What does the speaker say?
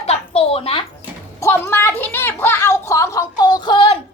กับปู่นะ ผมมาที่นี่เพื่อเอาของของปู่คืน